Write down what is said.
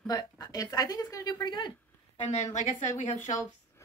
But I think it's going to do pretty good. And then, like I said, we have shelves.